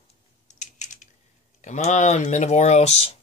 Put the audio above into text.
Come on, Minoboros.